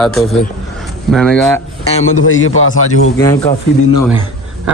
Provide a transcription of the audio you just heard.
तो फिर मैंने कहा अहमद भाई के पास आज हो गए हैं, काफ़ी दिन हो गए।